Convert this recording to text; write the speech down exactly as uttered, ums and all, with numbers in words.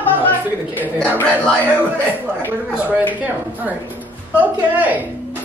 No, just look at the camera. That red light over there. Just right at the camera. All right. Okay.